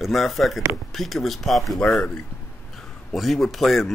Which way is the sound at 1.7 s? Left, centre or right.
Centre.